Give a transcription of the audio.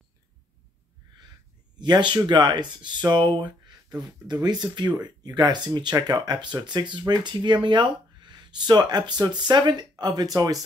Yes, you guys. So the reason you guys see me check out episode 6 is rated TVML. So episode 7 of It's Always